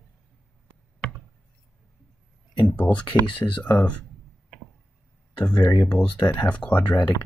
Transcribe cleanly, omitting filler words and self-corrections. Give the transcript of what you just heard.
In both cases of the variables that have quadratic